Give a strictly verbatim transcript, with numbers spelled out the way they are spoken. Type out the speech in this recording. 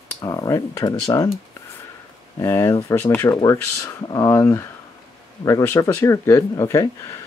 All right, turn this on. And first, I'll make sure it works on regular surface here. Good, okay.